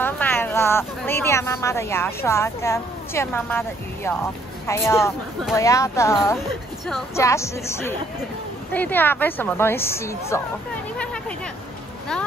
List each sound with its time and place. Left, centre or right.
0.0 s speech: centre